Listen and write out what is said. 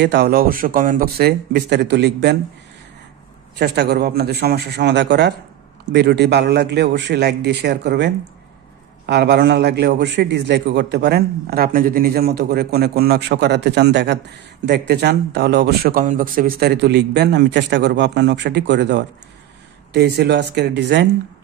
তাহলে অবশ্যই কমেন্ট বক্সে বিস্তারিত লিখবেন, চেষ্টা করব আপনাদের সমস্যা সমাধান করার। ভিডিওটি ভালো লাগলে অবশ্যই লাইক দিয়ে শেয়ার করবেন, আর ভালো না লাগলে অবশ্যই ডিসলাইকও করতে পারেন। আর আপনি যদি নিজের মতো করে কোনে কোন নকশা করাতে চান, দেখতে চান, তাহলে অবশ্যই কমেন্ট বক্সে বিস্তারিত লিখবেন, আমি চেষ্টা করব আপনার নকশাটি করে দেওয়ার। তো এই ছিল আজকের ডিজাইন।